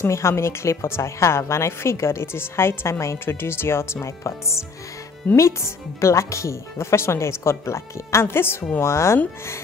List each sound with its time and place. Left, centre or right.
0.0 s a woman's voice: left